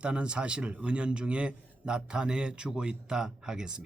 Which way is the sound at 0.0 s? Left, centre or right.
Right.